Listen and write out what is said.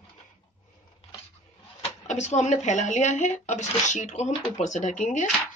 अब इसको हमने फैला लिया है। अब इसको शीट को हम ऊपर से ढकेंगे।